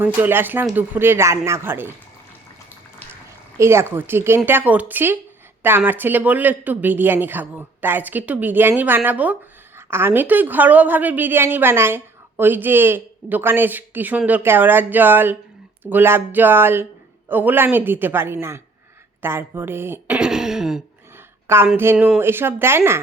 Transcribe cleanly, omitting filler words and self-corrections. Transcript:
এখন চলে আসলাম দুপুরের রান্নাঘরে। এই দেখো চিকেনটা করছি। তা আমার ছেলে বললো একটু বিরিয়ানি খাবো, তা আজকে একটু বিরিয়ানি বানাবো। আমি তো ওই ঘরোয়াভাবে বিরিয়ানি বানাই, ওই যে দোকানে কী সুন্দর কেওড়ার জল, গোলাপ জল, ওগুলো আমি দিতে পারি না। তারপরে কামধেনু এসব দেয় না।